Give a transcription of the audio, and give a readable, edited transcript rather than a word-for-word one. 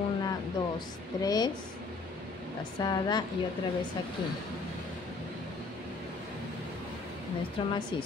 1, 2, 3, lazada y otra vez aquí nuestro macizo.